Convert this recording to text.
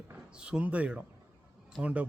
சொந்த இடம். ஆண்ட.